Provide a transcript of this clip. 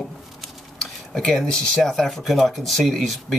Again, this is South African. I can see that he's